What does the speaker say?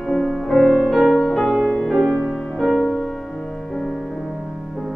(no speech)